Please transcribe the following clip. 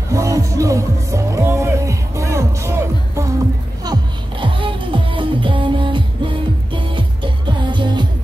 서로를 비춘 밤 아름다운 까만 눈빛에 빠져.